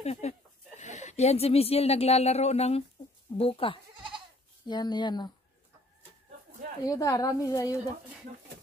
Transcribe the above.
Yan si Michelle naglalaro ng buka. Yan, yan oh. Ayuda, Rami, ayuda.